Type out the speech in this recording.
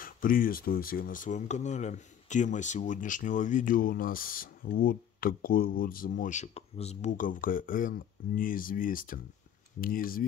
Приветствую всех на своем канале. Тема сегодняшнего видео у нас вот такой вот замочек с буковкой N, неизвестен.